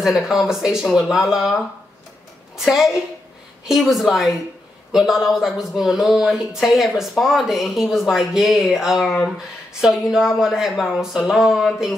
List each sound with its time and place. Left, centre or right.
0.0 s a woman's voice: centre